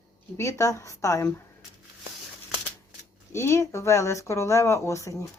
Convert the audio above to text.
Біта Стайм. І Велес, королева осені.